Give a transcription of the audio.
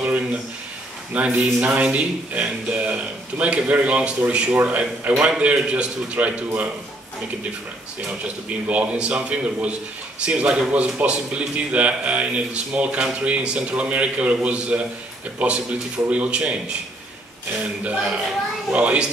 In 1990, and to make a very long story short, I went there just to try to make a difference, just to be involved in something. It seems like it was a possibility that in a small country in Central America there was a possibility for real change. And well,